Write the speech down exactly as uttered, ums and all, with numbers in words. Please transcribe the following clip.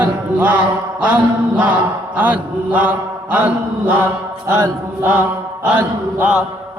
আল্লাহ আল্লাহ আল্লাহ আল্লাহ আল্লাহ আল্লাহ।